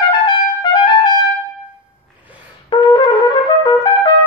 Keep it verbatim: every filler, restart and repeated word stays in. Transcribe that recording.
(no speech)